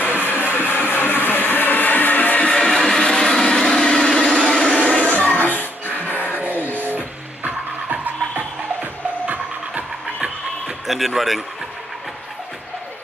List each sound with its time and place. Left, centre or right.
0.3 s music: left
2.5 s vehicle: centre
4.5 s a sound: left
5.1 s music: left
5.4 s music: left
6.3 s music: right
10.9 s speech: centre